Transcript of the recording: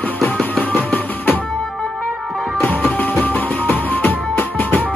(no speech)